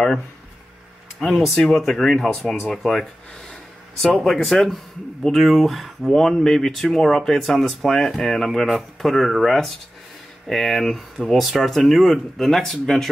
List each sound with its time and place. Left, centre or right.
1.2 s speech: centre
4.2 s speech: centre